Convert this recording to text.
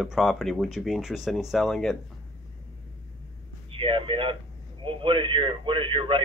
The property, would you be interested in selling it? Yeah, I mean, what is your right?